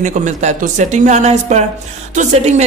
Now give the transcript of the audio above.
को मिलता है। तो सेटिंग में आना है इस पर, तो सेटिंग में।